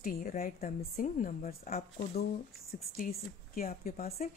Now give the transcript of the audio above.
Write the missing numbers. आपको दो 60 के आपके पास।